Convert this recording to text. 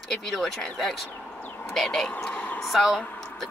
If you do a transaction that day. So the